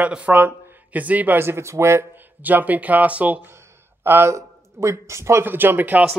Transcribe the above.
At the front, gazebos if it's wet, jumping castle. We probably put the jumping castle